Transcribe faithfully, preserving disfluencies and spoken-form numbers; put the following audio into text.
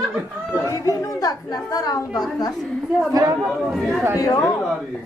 ვინ უნდა ქნას და რა უნდა ქნას? არის.